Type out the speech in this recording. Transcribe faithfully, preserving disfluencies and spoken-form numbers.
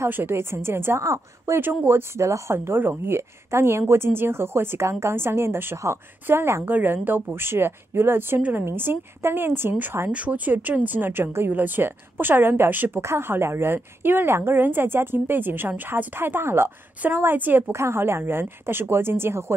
跳水队曾经的骄傲，为中国取得了很多荣誉。当年郭晶晶和霍启刚刚相恋的时候，虽然两个人都不是娱乐圈中的明星，但恋情传出却震惊了整个娱乐圈。不少人表示不看好两人，因为两个人在家庭背景上差距太大了。虽然外界不看好两人，但是郭晶晶和霍。